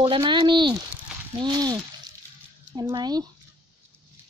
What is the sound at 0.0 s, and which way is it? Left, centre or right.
A woman's voice, centre.